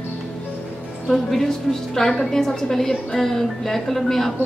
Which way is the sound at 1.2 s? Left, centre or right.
Centre.